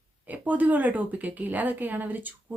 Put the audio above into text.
പൊതുവെയുള്ള ടോപ്പിക്കൊക്കെ ഇല്ലേ, അതൊക്കെയാണ് അവർ.